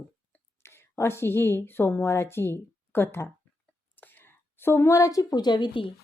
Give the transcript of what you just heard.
अशी ही सोमवाराची कथा. सोमवाराची पूजाविधी.